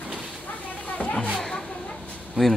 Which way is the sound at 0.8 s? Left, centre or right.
Left.